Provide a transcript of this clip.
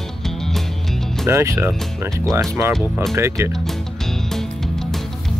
Nice though. Nice glass marble. I'll take it.